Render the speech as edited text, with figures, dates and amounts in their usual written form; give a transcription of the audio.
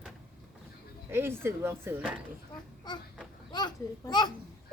เอ้ยสื่อลวงสื่อหลาย ถือว่า